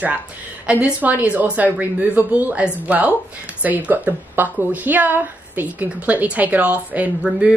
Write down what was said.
Strap. And this one is also removable as well. So you've got the buckle here that you can completely take it off and remove.